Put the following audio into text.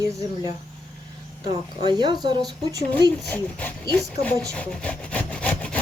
Є земля. Так, а я зараз хочу млинців із кабачка.